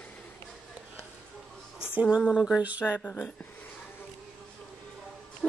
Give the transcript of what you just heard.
See one little gray stripe of it.